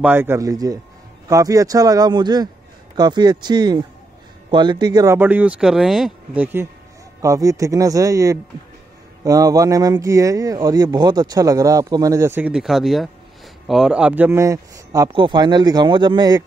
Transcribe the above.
Bye कर लीजिए। काफ़ी अच्छा लगा मुझे, काफ़ी अच्छी क्वालिटी के रबड़ यूज़ कर रहे हैं। देखिए काफ़ी थिकनेस है, ये 1 mm की है ये, और ये बहुत अच्छा लग रहा है आपको, मैंने जैसे कि दिखा दिया। और आप जब मैं आपको फाइनल दिखाऊंगा, जब मैं एक